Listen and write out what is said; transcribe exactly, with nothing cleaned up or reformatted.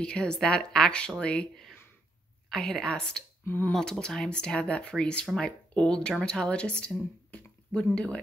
Because that actually, I had asked multiple times to have that freeze from my old dermatologist and wouldn't do it.